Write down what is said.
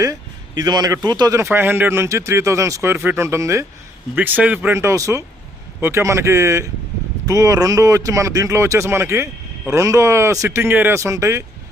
ఇది మనకి 2500 నుంచి 3000 స్క్వేర్ ఫీట్ ఉంటుంది. Big size pent house. Okay, మనకి రెండు వచ్చి మన దీంట్లో వచ్చేసి మనకి రెండు సిట్టింగ్ ఏరియాస్ ఉంటాయి.